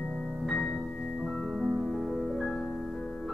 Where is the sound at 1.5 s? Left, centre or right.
Centre.